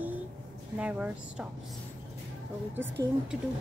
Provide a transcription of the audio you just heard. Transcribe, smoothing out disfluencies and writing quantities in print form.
Never stops. So we just came to do